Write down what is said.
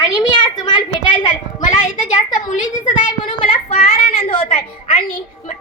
आणि मी आज तुम्हाला भेटायला झाले. मला इथं जास्त मुली दिसत आहे म्हणून मला फार आनंद होत आहे आणि.